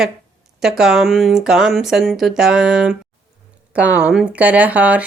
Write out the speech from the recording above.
शक्तकां कां सन्तुता कां करहार्।